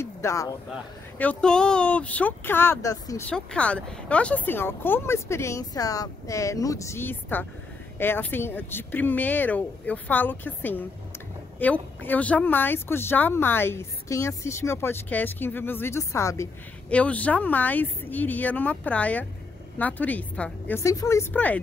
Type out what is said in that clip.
Foda. Eu tô chocada, assim, chocada. Eu acho assim, ó, como uma experiência nudista, assim, de primeiro, eu falo que assim, eu jamais, jamais, quem assiste meu podcast, quem viu meus vídeos sabe, eu jamais iria numa praia naturista. Eu sempre falei isso pro Ed.